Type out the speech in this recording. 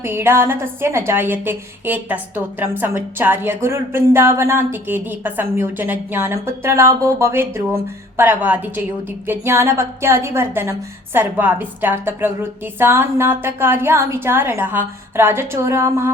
ಪೀಡಾ ನ ತಸ್ಯ ನ ಜಾಯತೆ. ಏತಸ್ತೋತ್ರಂ ಸಮುಚ್ಚಾರ್ಯ ಗುರುರ್ಬೃಂದಾವನಾಂತಿಕೆ ದೀಪಸಂಯೋಜನ ಜ್ಞಾನಂ ಪುತ್ರಲಾಭೋ ಭವೇದ್ಧ್ರುವಂ. ಪರವಾದಿಜಯೋ ದಿವ್ಯಜ್ಞಾನಭಕ್ತ್ಯಾದಿವರ್ಧನಂ ಸರ್ವಾಭೀಷ್ಟಾರ್ಥ ಪ್ರವೃತ್ತಿ ಸಾನ್ನಾತ್ರ ಕಾರ್ಯ ವಿಚಾರಣಃ. ರಾಜಚೋರ.